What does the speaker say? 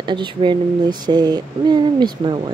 I just randomly say, man, I miss my wife.